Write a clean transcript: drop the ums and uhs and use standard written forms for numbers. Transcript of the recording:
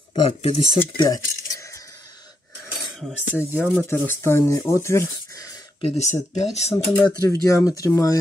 Так, 55. Ось цей діаметр, останній отвір. 55 см в діаметрі має.